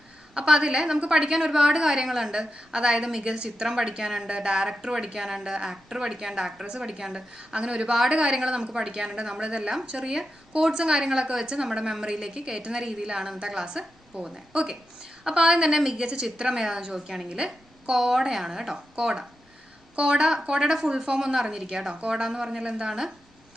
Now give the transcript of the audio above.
അപ്പോൾ അതിൽ നമുക്ക് പഠിക്കാൻ ഒരുപാട് കാര്യങ്ങളുണ്ട്. അതായത് മികച്ച ചിത്രം പഠിക്കാനുണ്ട്, ഡയറക്ടർ പഠിക്കാനുണ്ട്, ആക്ടർ പഠിക്കാനുണ്ട്, ആക്ട്രസ് പഠിക്കാനുണ്ട്, അങ്ങനെ ഒരുപാട് കാര്യങ്ങൾ നമുക്ക് പഠിക്കാനുണ്ട്. നമ്മളിതെല്ലാം ചെറിയ കോഡ്സും കാര്യങ്ങളൊക്കെ വെച്ച് നമ്മുടെ മെമ്മറിയിലേക്ക് കയറ്റുന്ന രീതിയിലാണ് ഇന്നത്തെ ക്ലാസ് പോകുന്നത്. ഓക്കെ, അപ്പോൾ ആദ്യം തന്നെ മികച്ച ചിത്രം ഏതാണെന്ന് ചോദിക്കുകയാണെങ്കിൽ കോഡയാണ് കേട്ടോ. കോഡയുടെ ഫുൾ ഫോം ഒന്ന് അറിഞ്ഞിരിക്കുക കേട്ടോ. കോഡ എന്ന് പറഞ്ഞാൽ എന്താണ്?